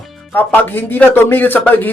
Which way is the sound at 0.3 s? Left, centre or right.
Left.